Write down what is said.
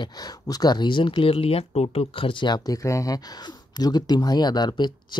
उसका reason clearly है। Total खर्चे आप देख रहे हैं जो कि तिमाही आधार पे।